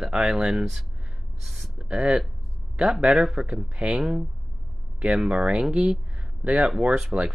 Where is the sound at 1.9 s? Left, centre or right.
Right.